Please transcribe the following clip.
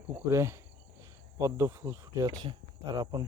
পুকুরে পদ্ম ফুল ফুটে আছে তার আপন।